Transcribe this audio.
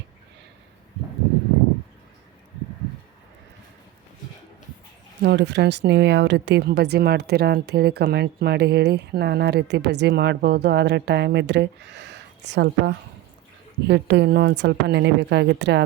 ನೋಡಿ ಫ್ರೆಂಡ್ಸ್, ನೀವು ಯಾವ ರೀತಿ ಬಜ್ಜಿ ಮಾಡ್ತೀರಾ ಅಂಥೇಳಿ ಕಮೆಂಟ್ ಮಾಡಿ ಹೇಳಿ. ನಾನಾ ರೀತಿ ಬಜ್ಜಿ ಮಾಡ್ಬೋದು, ಆದರೆ ಟೈಮ್ ಇದ್ದರೆ ಸ್ವಲ್ಪ ಹಿಟ್ಟು ಇನ್ನೂ ಒಂದು ಸ್ವಲ್ಪ ನೆನೆಬೇಕಾಗಿತ್ತು ರೀ.